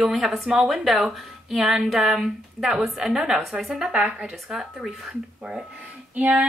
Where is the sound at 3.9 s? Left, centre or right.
Right.